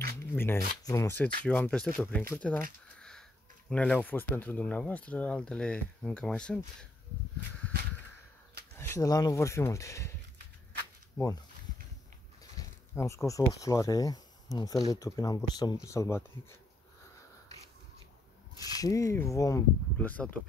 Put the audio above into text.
Bine, frumuseți eu am peste tot prin curte, dar unele au fost pentru dumneavoastră, altele încă mai sunt. Și de la anul vor fi multe. Bun. Am scos o floare, un fel de topinambur sălbatic. Și vom lăsa.